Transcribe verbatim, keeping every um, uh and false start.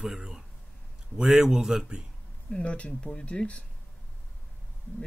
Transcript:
For everyone. Where will that be? Not in politics.